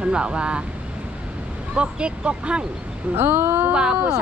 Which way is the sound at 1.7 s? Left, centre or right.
Right.